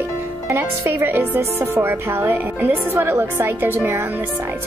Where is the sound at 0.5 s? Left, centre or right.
Right.